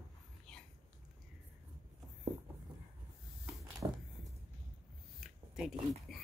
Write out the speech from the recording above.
Yan. 38.